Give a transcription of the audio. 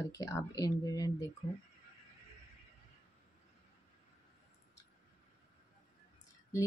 करके आप इंग्रेडिएंट देखो।